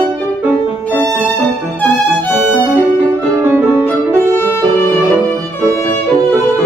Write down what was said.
(no speech)